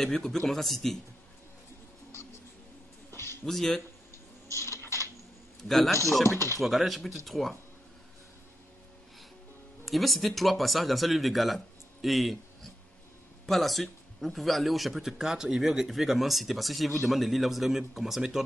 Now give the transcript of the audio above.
Et puis on peut commencer à citer. Vous y êtes? Galates, chapitre 3. Galates, chapitre 3. Il va citer trois passages dans ce livre de Galates. Et par la suite, vous pouvez aller au chapitre 4 et il va également citer. Parce que si je vous demande de lire, là, vous allez même commencer à mettre.